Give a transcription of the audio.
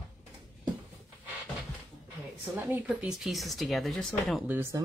Okay, so let me put these pieces together just so I don't lose them.